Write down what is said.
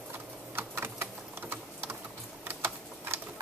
(no speech)